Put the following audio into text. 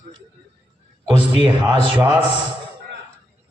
कुस्ती हा श्वास.